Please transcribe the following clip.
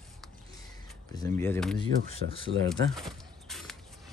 Bizim yerimiz yok saksılarda.